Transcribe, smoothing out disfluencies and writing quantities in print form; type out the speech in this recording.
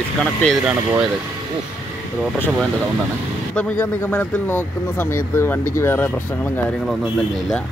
Disconnect ചെയ്തിട്ടാണ് പോയത്. ഒരു ഓട്ടോറിക്ഷ പോയതിന്റെ സൗണ്ടാണ്. പ്രാഥമിക നിഗമനത്തിൽ നോക്കുന്ന സമയത്ത് വണ്ടിക്ക് വേറെ പ്രശ്നങ്ങളും കാര്യങ്ങളും ഒന്നും തന്നെയില്ല.